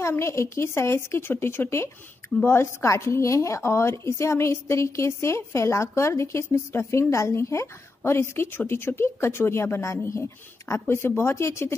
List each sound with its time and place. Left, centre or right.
0.0 s a woman's voice: left